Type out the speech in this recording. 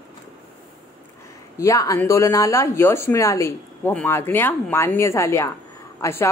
या आंदोलनाला यश मिळाले व मागण्या मान्य झाल्या. अशा.